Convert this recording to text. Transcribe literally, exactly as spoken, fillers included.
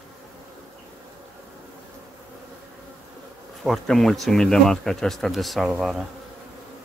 Foarte mulțumit de marca aceasta de salvare.